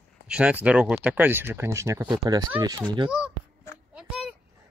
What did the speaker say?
Начинается дорога вот такая. Здесь уже, конечно, ни о какой коляске речи не идет.